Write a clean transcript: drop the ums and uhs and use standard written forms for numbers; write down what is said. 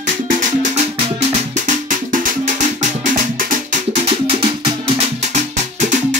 (no speech)